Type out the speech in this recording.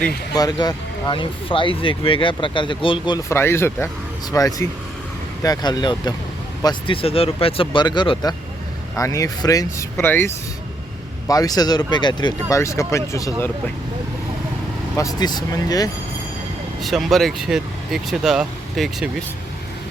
Burger आणि fries, एक वेगळ्या प्रकारच्या गोल गोल फ्राईज होत्या स्पायसी, त्या खाल्ल्या होत्या. 35,000 रुपयाचा बर्गर होता आणि फ्रेंच फ्राईज 22,000 रुपये काहीतरी होते, 22 का 25,000 रुपये. 35 म्हणजे 100, 100, 110 ते 120.